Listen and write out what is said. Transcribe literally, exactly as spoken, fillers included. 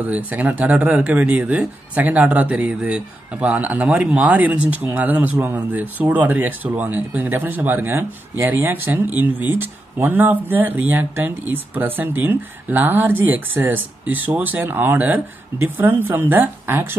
Second third ஆர்டரா இருக்க வேண்டியது second ஆர்டரா தெரியுது. அப்போ அந்த அந்த மாதிரி மாறி இருந்துச்சுன்னு வச்சுக்கோங்களேன், அதை நம்ம சொல்லுவாங்க வந்து pseudo order reaction சொல்லுவாங்க. இப்போ இங்க டெஃபினேஷன் பாருங்க. A reaction in which one of the reactant is present in large excess, it shows an order different from the actual.